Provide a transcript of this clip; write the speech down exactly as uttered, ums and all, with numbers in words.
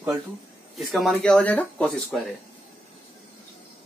Equal to इसका मान क्या हो जाएगा? कॉस स्क्वायर ए।